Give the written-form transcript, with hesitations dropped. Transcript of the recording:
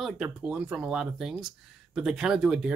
Like they're pulling from a lot of things, but they kind of do a